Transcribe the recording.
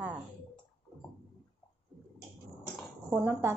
คนน้ำตาล